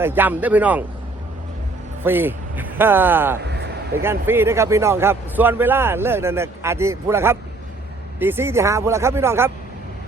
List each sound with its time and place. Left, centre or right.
0.0 s a man's voice: centre
2.0 s a man's voice: centre
3.4 s a sound: right
3.9 s a man's voice: centre